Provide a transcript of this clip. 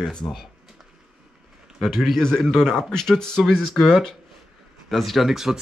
Jetzt noch. Natürlich ist er innen drin abgestützt, so wie es gehört, dass sich da nichts verzieht.